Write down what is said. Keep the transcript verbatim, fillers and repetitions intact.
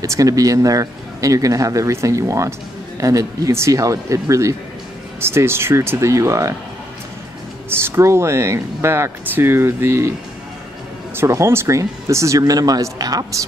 It's gonna be in there, and you're gonna have everything you want. And it, you can see how it, it really stays true to the U I. Scrolling back to the sort of home screen, this is your minimized apps.